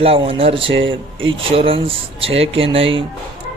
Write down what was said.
Honour છે, insurance છે કે નહીં.